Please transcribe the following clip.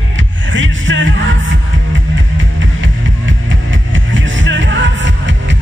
Jeszcze raz. Jeszcze raz.